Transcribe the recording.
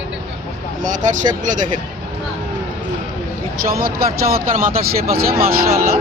মাথার শেপগুলো দেখেন, কি চমৎকার চমৎকার মাথার শেপ আছে মাশাআল্লাহ।